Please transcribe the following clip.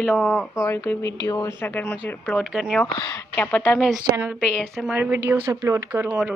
Vlog और कोई videos अगर मुझे अपलोड करनी हो, क्या पता मैं इस चैनल पे ASMR videos upload करूँ और।